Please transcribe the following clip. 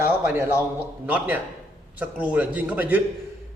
เข้าไปเนี่ยเราน็อตเนี่ยสกรูเนี่ยยิงเข้าไปยึด